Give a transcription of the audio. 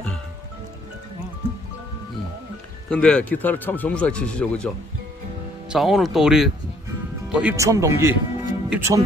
근데 기타를 참 섬세하게 치시죠, 그죠? 자, 오늘 또 우리 또 입촌 동기, 입촌.